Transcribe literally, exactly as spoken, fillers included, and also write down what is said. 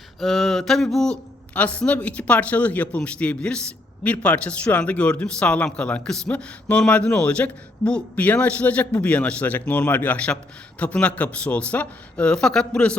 Ee, tabii bu aslında iki parçalı yapılmış diyebiliriz. Bir parçası şu anda gördüğüm sağlam kalan kısmı. Normalde ne olacak? Bu bir yana açılacak, bu bir yana açılacak. Normal bir ahşap tapınak kapısı olsa. E, fakat burası